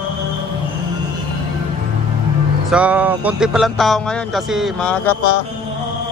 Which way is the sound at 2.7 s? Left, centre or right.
Centre.